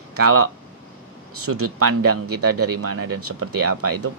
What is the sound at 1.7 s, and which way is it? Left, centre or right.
Speech, right.